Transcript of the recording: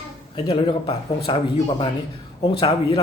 อันนี้เราเรียกว่าปาดองศาหวีอยู่ประมาณนี้ องศาหวีเรา